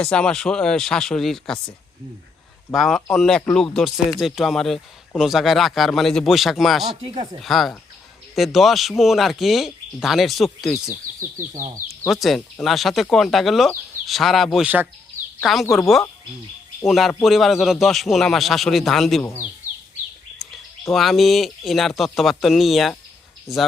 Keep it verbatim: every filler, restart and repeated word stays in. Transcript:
আমার শ- আহ, শাশুড়ির কাছে বা অন্য এক লোক ধরছে যে একটু আমার কোনো জায়গায় রাখার, মানে যে বৈশাখ মাস। হ্যাঁ, ঠিক আছে। হ্যাঁ, তে দশ মন আর কি ধানের চুক্তি হয়েছে, বুঝছেন? ওনার সাথে কন্টা গেল, সারা বৈশাখ কাম করব, ওনার পরিবারের জন্য দশ মন আমার শাশুড়ি ধান দিব। তো আমি এনার তত্ত্ববাত্য নিয়ে যা।